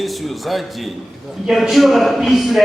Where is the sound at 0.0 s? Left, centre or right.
Centre.